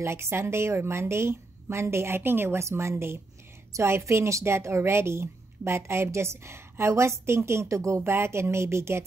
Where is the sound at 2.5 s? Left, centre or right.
Right.